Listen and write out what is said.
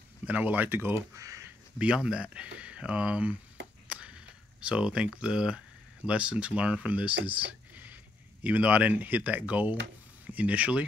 And I would like to go beyond that. So I think the lesson to learn from this is, even though I didn't hit that goal initially,